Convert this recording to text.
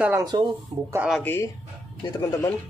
Kita langsung buka lagi ini teman-teman.